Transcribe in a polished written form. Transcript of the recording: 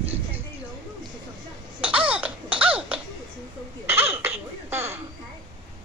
精彩内容陆续送上，现在轻松点播所有串流平台。